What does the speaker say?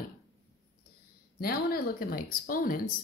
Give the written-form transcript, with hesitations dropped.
Now when I look at my exponents,